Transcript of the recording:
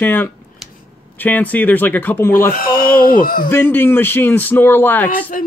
Chansey, there's like a couple more left. Oh, vending machine Snorlax. That's